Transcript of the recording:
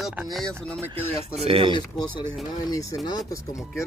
Con ellas o no me quedo, y hasta le dije a mi esposa, le dije, no, y me dice, no, pues como quiera.